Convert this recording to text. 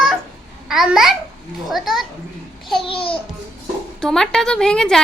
আমার ফটো ভেঙে। তোমারটা তো ভেঙে যায়।